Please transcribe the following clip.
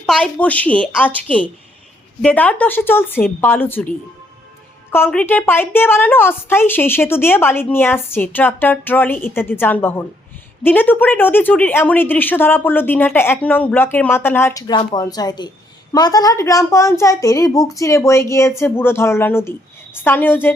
Pipe বসিয়ে আজকে দেদার দশে চলছে বালু চুরি। কংক্রিটের পাইপ দিয়ে বানানো অস্থায়ী সেই সেতু দিয়ে বালি নিয়ে আসছে ট্রাক্টর, ট্রলি ইত্যাদি যানবাহন। দিনে দুপুরে নদী চুরির এমনই দৃশ্য ধরা পড়ল দিনহাটা ১ নং ব্লকের মাতালহাট গ্রাম পঞ্চায়েতে। মাতালহাট গ্রাম পঞ্চায়েতের বুক চিরে বয়ে গিয়েছে বুড়ো ধরলা নদী। স্থানীয়দের।